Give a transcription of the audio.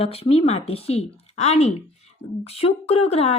लक्ष्मी मातेशी आणि शुक्र ग्रहा.